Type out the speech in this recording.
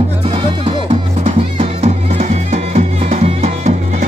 (no speech)